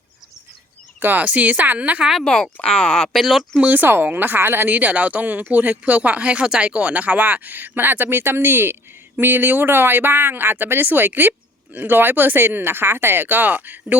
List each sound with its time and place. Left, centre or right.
0.9 s speech: right
2.2 s speech: centre
3.2 s speech: centre
3.6 s speech: right